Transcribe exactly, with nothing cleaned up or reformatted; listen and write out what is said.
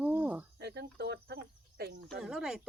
ได้ทั้งโต๊ดทั้งเต็ง เออเราได้